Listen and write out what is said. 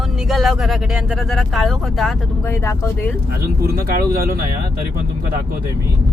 निघालो घराकडे आणि जरा जरा काळोख होता, तर तुमका हे दाखवते. अजून पूर्ण काळोख झालो नाही हा, तरी पण तुमका दाखवते मी.